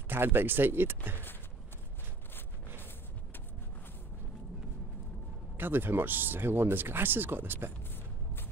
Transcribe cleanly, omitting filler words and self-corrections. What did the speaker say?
Tad bit excited. Can't believe how long this grass has got this bit.